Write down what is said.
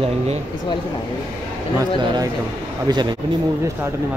जाएंगे। इस वाले से मस्त लग रहा है एकदम। अभी चलेंगे, अपनी मूवी स्टार्ट होने।